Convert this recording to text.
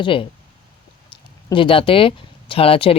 আছে, যে যাতে ছাড়াছাড়ি।